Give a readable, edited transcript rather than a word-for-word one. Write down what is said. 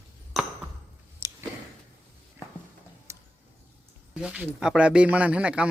આપણા બે માણસ હે ને કામ.